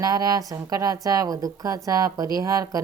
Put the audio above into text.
येणाऱ्या संकटाचा व दुःखाचा परिहार.